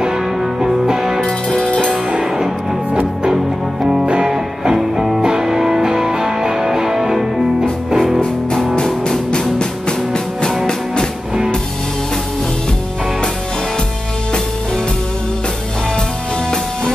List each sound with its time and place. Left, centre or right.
0.6 s music: centre
1.6 s music: left
4.0 s music: right
4.3 s music: centre
8.7 s music: left